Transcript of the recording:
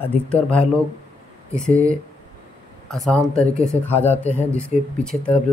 अधिकतर भाई लोग इसे आसान तरीके से खा जाते हैं, जिसके पीछे तरफ जो।